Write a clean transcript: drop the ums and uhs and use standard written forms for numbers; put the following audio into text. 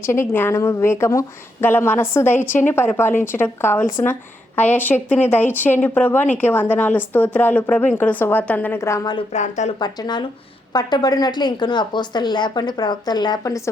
జ్ఞానము వివేకము గల మనస్సు దయచేయండి. పరిపాలించుటకు కావలసిన ఆయా శక్తిని దయచేయండి ప్రభా. నీకే వందనాలు, స్తోత్రాలు ప్రభు. ఇంకను సువార్త అందని గ్రామాలు, ప్రాంతాలు, పట్టణాలు పట్టబడినట్లు ఇంకను అపోస్తలు లేపండి, ప్రవక్తలు లేపండి.